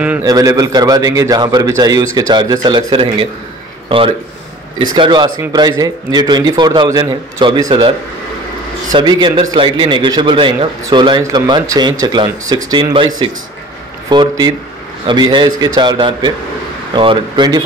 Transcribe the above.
Available करवा देंगे जहाँ पर भी चाहिए, उसके चार्जेस अलग से रहेंगे। और इसका जो आस्किंग प्राइस है ये 24,000 है, 24,000। सभी के अंदर स्लाइटली नेगोशिएबल रहेगा। 16 इंच लंबा, 6 इंच चकलान, 16 बाई 6, 4 तीत अभी है इसके 4 दांत पे। और 24।